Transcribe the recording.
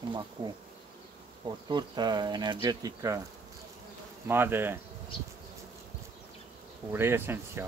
Acum cu o turtă energetică Made cu ulei esențial.